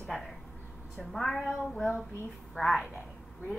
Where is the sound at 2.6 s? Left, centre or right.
Left.